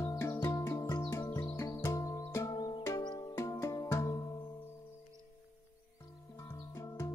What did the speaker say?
(no speech)